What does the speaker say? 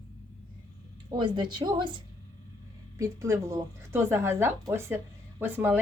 Ось до чогось підпливло. Хто загадав, ось.